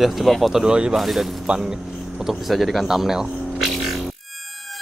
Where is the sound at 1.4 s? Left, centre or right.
Centre.